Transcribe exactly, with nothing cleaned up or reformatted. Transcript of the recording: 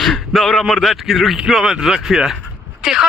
Dobra, mordeczki, drugi kilometr za chwilę. Ty.